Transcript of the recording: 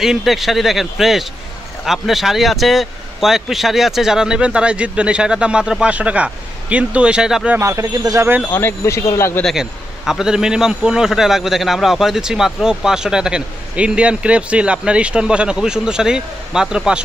Intact sari দেখেন fresh, আপনার শাড়ি আছে, কয়েক পিস শাড়ি আছে, যারা নেবেন তারাই জিতবেন। এই শাড়িটার দাম মাত্র 500 টাকা, কিন্তু এই শাড়িটা আপনারা মার্কেটে কিনতে যাবেন অনেক বেশি করে লাগবে। দেখেন আপনাদের মিনিমাম 1500 টাকা লাগবে। দেখেন আমরা অফার দিচ্ছি মাত্র 500 টাকা। দেখেন Indian crepe silk, আপনার স্টোন বসানো, খুবই সুন্দর শাড়ি, মাত্র 500।